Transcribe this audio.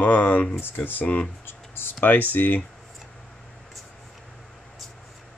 On, let's get some spicy.